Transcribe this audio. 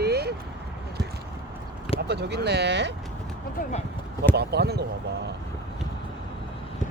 아빠 저기 있네. 봐봐, 아빠 하는 거 봐봐.